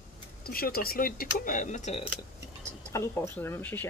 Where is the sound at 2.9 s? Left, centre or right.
Centre.